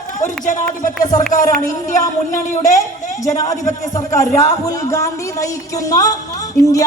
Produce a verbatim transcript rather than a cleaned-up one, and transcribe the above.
ഒരു ജനാധിപത്യ സർക്കാരാണ് ഇന്ത്യ മുന്നണിയുടെ ജനാധിപത്യ സർക്കാർ, രാഹുൽ ഗാന്ധി നയിക്കുന്ന ഇന്ത്യ.